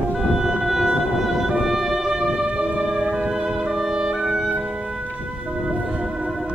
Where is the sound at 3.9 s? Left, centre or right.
Centre.